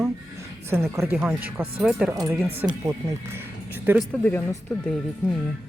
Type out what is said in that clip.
Це не кардіганчик, а светр, але він симпотний. 499, ні.